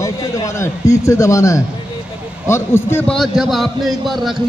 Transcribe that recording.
Mouth से दबाना है, टीथ से दबाना है। और उसके बाद जब आपने एक बार रख